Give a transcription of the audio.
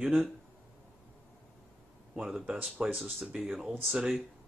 Unit, one of the best places to be in Old City.